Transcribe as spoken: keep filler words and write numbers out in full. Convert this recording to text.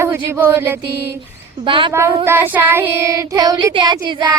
हुजी बोलती. बाप होता शाहीर, ठेवली त्याची जा.